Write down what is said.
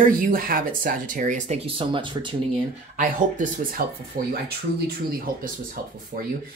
There you have it, Sagittarius. Thank you so much for tuning in. I hope this was helpful for you. I truly, truly hope this was helpful for you.